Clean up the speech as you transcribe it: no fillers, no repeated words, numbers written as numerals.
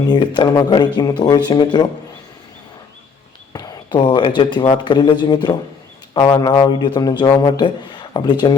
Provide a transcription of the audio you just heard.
વેચાણમાં ઘણી કિંમતો હોય છે મિત્રો, તો એજન્ટથી વાત કરી લેજો મિત્રો. આવા નવા વિડીયો તમને જોવા માટે આપણી ચેનલ.